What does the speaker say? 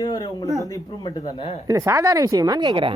ஒரு உங்களுக்கு வந்து இம்ப்ரூவ்மெண்ட் தானே? இல்லை, சாதாரண விஷயமான்னு கேட்குறேன்.